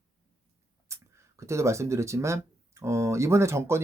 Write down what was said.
그때도 말씀드렸지만 이번에 정권이